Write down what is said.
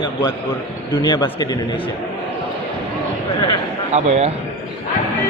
Buat dunia basket di Indonesia? Apa ya?